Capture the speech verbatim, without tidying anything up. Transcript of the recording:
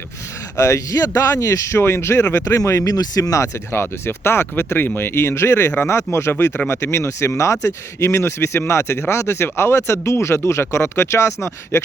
Е, Є дані, що інжир витримує мінус сімнадцять градусів. Так, витримує. І інжир, і гранат може витримати мінус сімнадцять і мінус вісімнадцять градусів, але це дуже-дуже короткочасно. Якщо